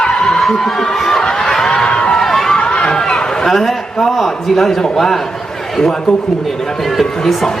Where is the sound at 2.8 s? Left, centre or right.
Left.